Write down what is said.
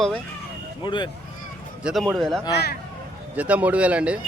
3000. జత 3000? జత 3000 అండి.